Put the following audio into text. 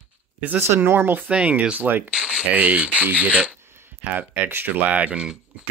Is this a normal thing? Is like, hey, you get it, have extra lag when